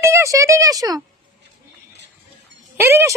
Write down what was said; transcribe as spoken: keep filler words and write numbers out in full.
এদিকে আসো, এদিকে আসো, এদিকে আসো।